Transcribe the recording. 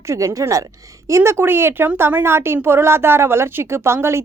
இந்த குடியேற்றம் தமிழ்நாட்டின் பொருளாதார வளர்ச்சிக்கு பங்களித்து.